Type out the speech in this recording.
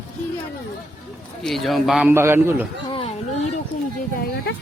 কি জানি। কি বাম বাগানগুলো? হ্যাঁ, এইরকম যে জায়গাটা।